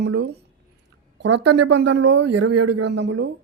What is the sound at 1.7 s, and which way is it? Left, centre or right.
Speech, right.